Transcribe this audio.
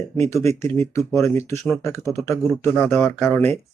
মৃত ব্যক্তির মৃত্যুর পরে মৃত্যু সনদটাকে ততটা গুরুত্ব না দেওয়ার কারণে।